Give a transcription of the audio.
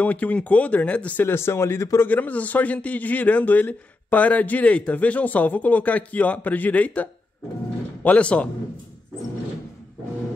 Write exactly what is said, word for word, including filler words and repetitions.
Então aqui o encoder, né, de seleção ali de programas, é só a gente ir girando ele para a direita. Vejam só, eu vou colocar aqui, ó, para a direita. Olha só.